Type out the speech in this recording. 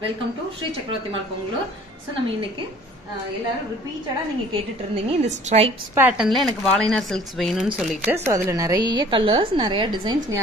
Welcome to Sri Chakravarthy Mall, Pongalur. So நம்ம இன்னைக்கு எல்லாரும் ரிப்பீட்டடாக நீங்கள் கேட்டுட்டு இருந்தீங்க, இந்த ஸ்ட்ரைப்ஸ் பேட்டர்னில் எனக்கு வாழைநார் சில்க்ஸ் வேணும்னு சொல்லிட்டு. ஸோ அதில் நிறைய கலர்ஸ், நிறைய டிசைன்ஸ்.